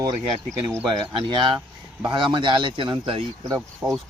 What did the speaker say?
ह्या ठिकाणी उभा आहे आणि ह्या भागामध्ये आल्याच्या नंतर इकडं पाऊस.